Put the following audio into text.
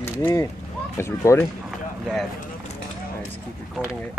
It's recording? Yeah. I just keep recording it.